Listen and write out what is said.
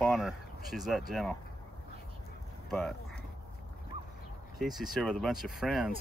On her. She's that gentle. But Casey's here with a bunch of friends.